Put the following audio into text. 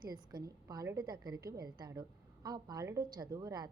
తెలుసుకుని బాలుడి దగ్గరికి వెళ్తాడు. ఆ బాలుడు చదువు రాదు.